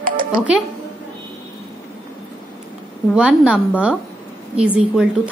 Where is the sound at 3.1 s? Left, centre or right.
Centre.